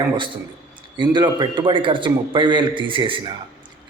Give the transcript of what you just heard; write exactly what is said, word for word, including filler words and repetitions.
వస్తుంది. ఇందులో పెట్టుబడి ఖర్చు ముప్పై వేలు తీసేసిన.